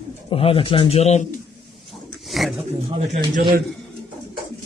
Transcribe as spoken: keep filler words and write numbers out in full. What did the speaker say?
وهذا كلان جرب، هذا كلان جرد.